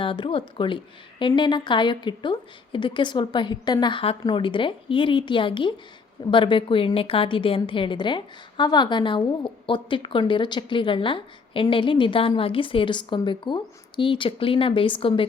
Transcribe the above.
ಆದರೂ ಒತ್ಕೊಳ್ಳಿ. ಎಣ್ಣೆನ ಕಾಯೋಕ್ಕಿಟ್ಟು ಇದಕ್ಕೆ ಸ್ವಲ್ಪ ಹಿಟ್ಟನ್ನು ಹಾಕಿ ನೋಡಿದರೆ ಈ ರೀತಿಯಾಗಿ ಬರಬೇಕು ಎಣ್ಣೆ ಕಾದಿದೆ ಅಂತ ಹೇಳಿದರೆ. ಆವಾಗ ನಾವು ಒತ್ತಿಟ್ಕೊಂಡಿರೋ ಚಕ್ಲಿಗಳನ್ನ ಎಣ್ಣೆಯಲ್ಲಿ ನಿಧಾನವಾಗಿ ಸೇರಿಸ್ಕೊಬೇಕು. ಈ ಚಕ್ಲಿನ ಬೇಯಿಸ್ಕೊಬೇಕು.